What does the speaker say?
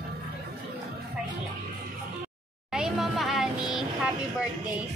Hi, Mama Annie. Happy birthday.